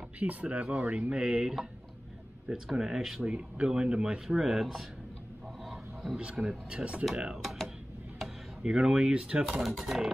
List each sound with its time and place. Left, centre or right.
0.2 s speech: right; by 3.2 s centre
3.3 s speech: centre
4.4 s speech: centre
6.1 s speech: centre
8.2 s a sound: centre
9.1 s speech: centre
9.5 s speech: centre